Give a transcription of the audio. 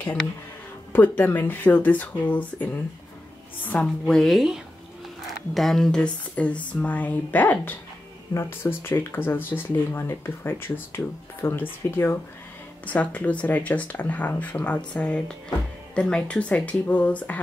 Can put them and fill these holes in some way. Then this is my bed. Not so straight because I was just laying on it before I chose to film this video. These are clothes that I just unhung from outside. Then my two side tables. I